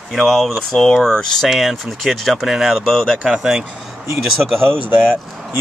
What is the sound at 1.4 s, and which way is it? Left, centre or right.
Speech, centre.